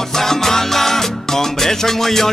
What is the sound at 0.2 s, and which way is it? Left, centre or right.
Music, centre.